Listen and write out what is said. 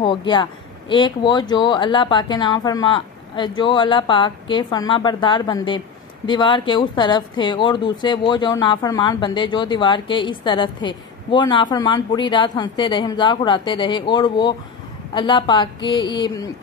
हो गया। एक वो जो अल्लाह पाक के फर्मा बरदार बंदे दीवार के उस तरफ थे और दूसरे वो जो नाफरमान बंदे जो दीवार के इस तरफ थे। वो नाफरमान पूरी रात हंसते रहे, मजाक उड़ाते रहे और वो अल्लाह पाक के।